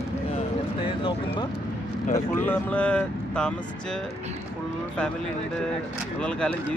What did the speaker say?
ഇങ്ങനത്തെ നോക്കുമ്പോൾ ഫുള്ള് നമ്മൾ താമസിച്ച് ഫുൾ ഫാമിലി ഉണ്ട്, ഉള്ള കാലം.